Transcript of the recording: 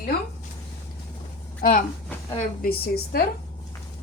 FB Sister.